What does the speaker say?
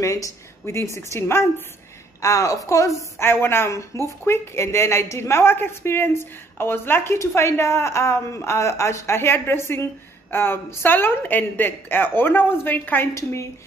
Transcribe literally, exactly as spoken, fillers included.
Within sixteen months. Uh, of course, I wanna move quick, and then I did my work experience. I was lucky to find a, um, a, a, a hairdressing um, salon, and the uh, owner was very kind to me.